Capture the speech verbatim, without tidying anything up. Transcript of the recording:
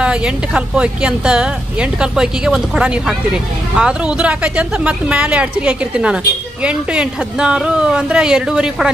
ಎಂಟು ಕಲ್ಪ ಅಕ್ಕಿ ಅಂತ, ಎಂಟು ಕಲ್ಪ ಅಕ್ಕಿಗೆ ಒಂದು ಕೊಡ ನೀರು ಹಾಕ್ತೀವಿ. ಆದರೂ ಉದುರು ಆಕೈತಿ ಅಂತ ಮತ್ತೆ ಮೇಲೆ ಎರಡು ಚರಿಗೆ ಹಾಕಿರ್ತೀನಿ ನಾನು. ಎಂಟು ಎಂಟು ಹದಿನಾರು ಅಂದರೆ ಎರಡೂವರೆ ಕೊಡ.